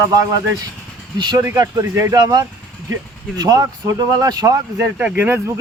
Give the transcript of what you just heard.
বাংলাদেশ বিশ্ব রেকর্ড করেছে। এটা আমার শখ, ছোটবেলার শখ যে এটা গিনেস বুকে।